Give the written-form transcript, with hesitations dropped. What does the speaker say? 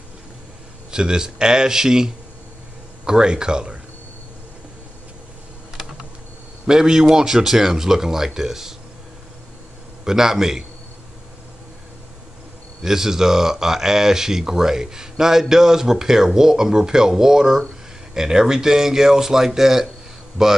To this ashy gray color. Maybe you want your Timbs looking like this, but not me. This is a ashy gray. Now it does repel water and everything else like that, but